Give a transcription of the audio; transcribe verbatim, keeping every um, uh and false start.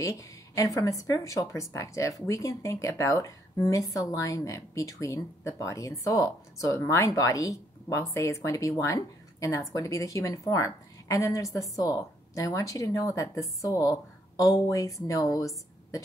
And from a spiritual perspective, we can think about misalignment between the body and soul. So mind body, I'll say, is going to be one, and that's going to be the human form. And then there's the soul. Now I want you to know that the soul always knows the